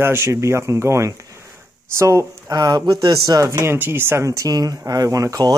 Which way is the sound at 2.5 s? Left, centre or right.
Right.